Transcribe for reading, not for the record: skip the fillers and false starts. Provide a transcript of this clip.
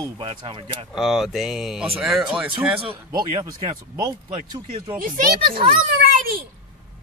By the time we got there. Oh, dang. Oh, so it's canceled? Both, yep, it's canceled. Both, like two kids drove from both pools. You see, it's home already.